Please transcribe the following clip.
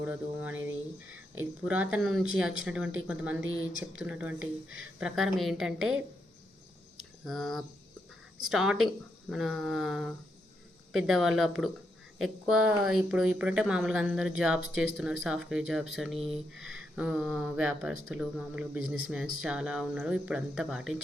అనేది ఇది పురాతన నుంచి వచ్చినటువంటి కొంతమంది చెప్తున్నటువంటి ప్రకారం ఏంటంటే, స్టార్టింగ్ మన పెద్దవాళ్ళు అప్పుడు ఎక్కువ ఇప్పుడంటే మామూలుగా అందరూ జాబ్స్ చేస్తున్నారు, సాఫ్ట్వేర్ జాబ్స్ అని, వ్యాపారస్తులు, మామూలుగా బిజినెస్ మ్యాన్స్ చాలా ఉన్నారు. ఇప్పుడు అంతా.